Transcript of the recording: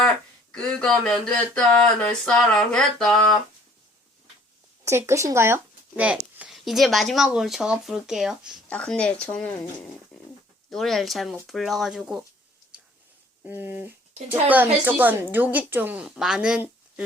그거면 됐다. 널 사랑했다. 제 끝인가요? 네. 이제 마지막으로 제가 부를게요. 아, 근데 저는 노래를 잘 못 불러가지고, 괜찮아요. 조금 욕이 좀 많은.